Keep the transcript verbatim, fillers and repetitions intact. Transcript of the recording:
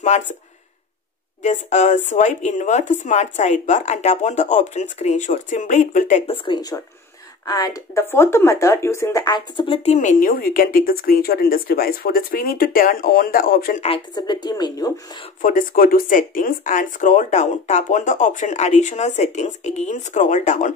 Smart, just uh, swipe inward the smart sidebar and tap on the option screenshot. Simply it will take the screenshot. And the fourth method, using the accessibility menu, you can take the screenshot in this device. For this, we need to turn on the option accessibility menu. For this, go to settings and scroll down, tap on the option additional settings, again scroll down.